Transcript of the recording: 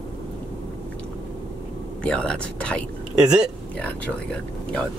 Yeah, that's tight. Is it? Yeah, it's really good. You know,